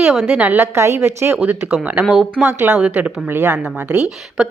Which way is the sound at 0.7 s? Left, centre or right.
Right.